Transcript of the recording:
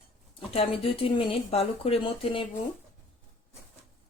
এটা আমি 2-3 মিনিট ভালো করে মথে নেব।